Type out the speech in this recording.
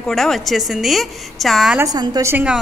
కూడా వచ్చేసింది. చాలా సంతోషంగా.